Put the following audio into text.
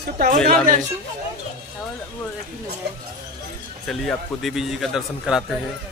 मेला में। चलिए आपको देवी जी का दर्शन कराते हैं।